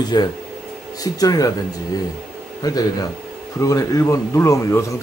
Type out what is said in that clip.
이제 식전이라든지 할 때 그냥 프로그램 1번 눌러오면 요 상태.